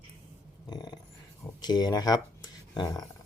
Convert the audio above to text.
โอเคนะครับ